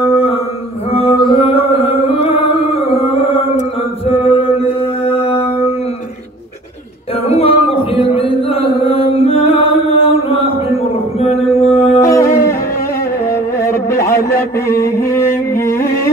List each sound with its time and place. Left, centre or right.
0.9 s music: left
7.2 s chant: left
12.0 s howl: centre
13.3 s music: centre